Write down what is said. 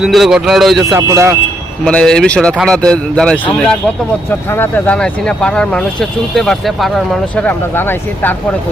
দিন ধরে ঘটনাটা হয়েছে, আপনারা মানে এই বিষয়টা থানাতে জানাইছেন? আমরা গত বছর থানাতে জানাইছি না, পাড়ার মানুষের শুনতে পারছে, পাড়ার মানুষের আমরা জানাইছি, তারপরে।